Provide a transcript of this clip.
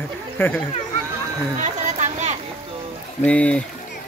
Nih.